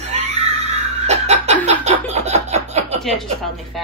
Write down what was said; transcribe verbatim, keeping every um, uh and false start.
Dad just called me fat.